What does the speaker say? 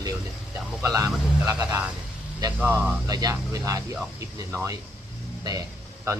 ร็วๆเนี่ยจากมกรามาถึงกรกฎาเนี่ยแล้วก็ระยะเวลาที่ออกทริปเนี่ยน้อย แต่ตอน